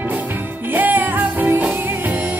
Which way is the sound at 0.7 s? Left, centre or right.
Right.